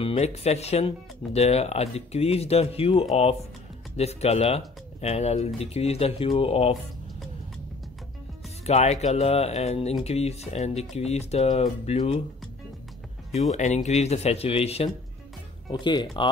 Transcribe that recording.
Mix section, there I decrease the hue of this color, and I'll decrease the hue of sky color and increase and decrease the blue hue and increase the saturation. Okay,